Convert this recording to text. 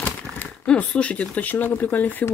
Ну, слушайте, тут очень много прикольных фигур.